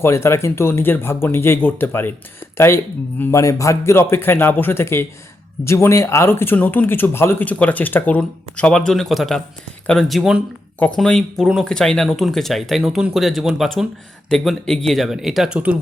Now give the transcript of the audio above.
করে তারা কিন্তু নিজের ভাগ্য নিজেই গড়তে পারে। তাই মানে ভাগ্যের অপেক্ষায় না বসে থেকে জীবনে আরও কিছু নতুন কিছু ভালো কিছু করার চেষ্টা করুন, সবার জন্য কথাটা। কারণ জীবন কখনোই পুরনোকে চাই না, নতুনকে চাই। তাই নতুন করে জীবন বাঁচুন, দেখবেন এগিয়ে যাবেন। এটা।